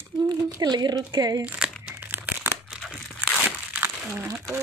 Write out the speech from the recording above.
Keliru guys. Nah, aku.